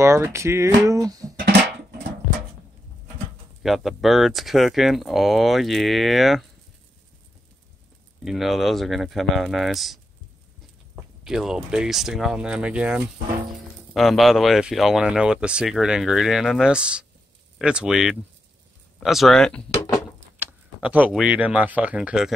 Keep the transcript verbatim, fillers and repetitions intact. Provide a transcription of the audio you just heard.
Barbecue. Got the birds cooking. Oh yeah. You know those are gonna come out nice. Get a little basting on them again. Um, by the way, if y'all wanna know what the secret ingredient in this, it's weed. That's right. I put weed in my fucking cooking.